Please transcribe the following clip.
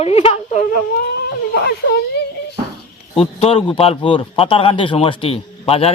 উত্তর গোপালপুর, পাথারকান্দি সমষ্টি, বাজার।